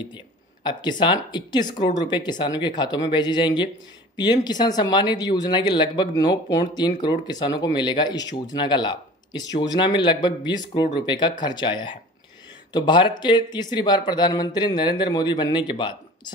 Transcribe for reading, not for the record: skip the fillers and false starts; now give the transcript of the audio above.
थे। अब किसान 21 करोड़ रुपए किसानों के खातों में भेजे जाएंगे। पीएम किसान सम्मान निधि योजना के लगभग 9.3 करोड़ किसानों को मिलेगा इस योजना का लाभ। इस योजना में लगभग 20 करोड़ रुपए का खर्च आया है। तो भारत के तीसरी बार प्रधानमंत्री नरेंद्र मोदी बनने के बाद।